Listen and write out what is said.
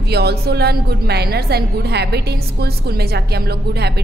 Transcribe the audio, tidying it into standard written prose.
We also learn good manners and good habit in school. School में जाके हम लोग गुड हैबिट।